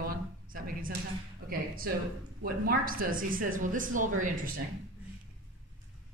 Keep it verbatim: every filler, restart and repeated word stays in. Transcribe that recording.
On? Is that making sense now? Okay, so what Marx does, he says, well, this is all very interesting.